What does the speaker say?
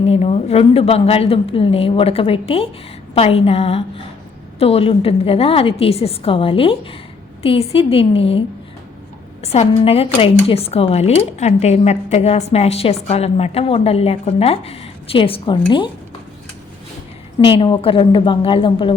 నేను 2 బంగాళదుంపల్ని ఉడకబెట్టి పైన తోలు ఉంటుంది కదా, అది తీసేసుకోవాలి. తీసి దీన్ని సన్నగా గ్రైండ్ చేసుకోవాలి, అంటే మెత్తగా స్మాష్ చేసుకోవాలన్నమాట, ఉండలు లేకుండా చేసుకోండి. నేను ఒక 2 బంగాళదుంపలు.